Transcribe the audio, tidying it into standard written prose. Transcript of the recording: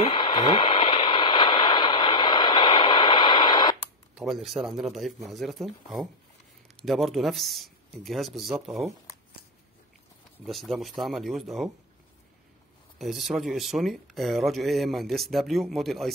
اهو. طبعا الإرسال عندنا ضعيف معذرة اهو. ده برضو نفس الجهاز بالظبط اهو، بس ده مستعمل used اهو. This radio is Sony radio AM and SW model.